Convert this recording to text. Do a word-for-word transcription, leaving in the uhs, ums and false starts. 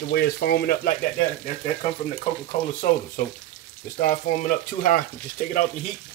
The way it's foaming up like that, that, that, that come from the Coca-Cola soda. So if it start foaming up too high, just take it off the heat.